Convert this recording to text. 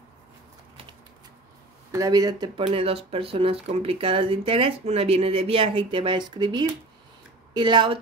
La vida te pone dos personas complicadas de interés. Una viene de viaje y te va a escribir. Y la otra